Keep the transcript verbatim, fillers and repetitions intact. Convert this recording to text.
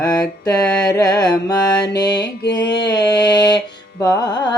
ಭಕ್ತರ ಮನೆಗೆ. ಬಾ.